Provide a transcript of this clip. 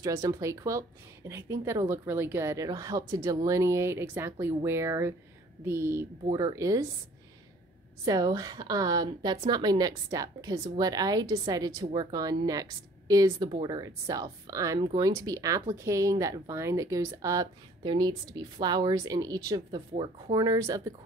Dresden plate quilt, and I think that'll look really good. It'll help to delineate exactly where the border is. So that's not my next step, because what I decided to work on next is the border itself. I'm going to be appliquing that vine that goes up. There needs to be flowers in each of the four corners of the